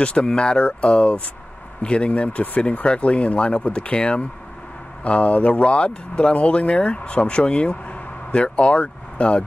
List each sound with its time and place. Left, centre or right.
0.0 s speech: left